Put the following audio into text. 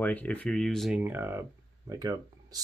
Like if you're using like a